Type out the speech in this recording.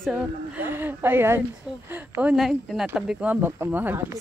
So, ayan. Oh, nine. Tinatabi ko nga baka mahag.